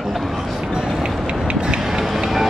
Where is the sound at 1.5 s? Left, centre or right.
Right.